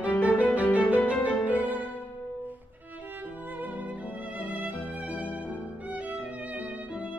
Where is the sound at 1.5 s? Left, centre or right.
Right.